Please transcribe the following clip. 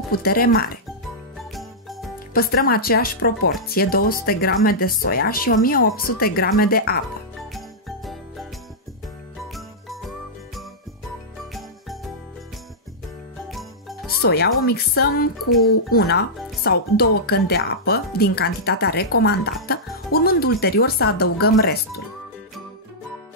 Putere mare. Păstrăm aceeași proporție, 200 g de soia și 1800 g de apă. Soia o mixăm cu una sau două căni de apă din cantitatea recomandată, urmând ulterior să adăugăm restul.